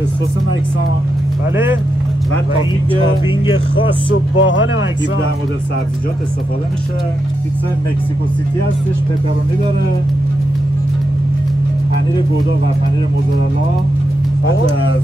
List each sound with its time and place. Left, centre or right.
3.4 s speech: left
4.4 s speech: left